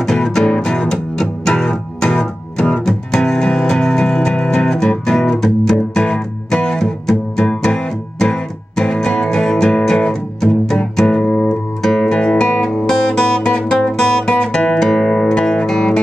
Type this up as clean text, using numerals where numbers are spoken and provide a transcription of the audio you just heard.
(no speech)